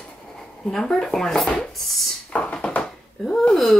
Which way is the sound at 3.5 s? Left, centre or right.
Centre.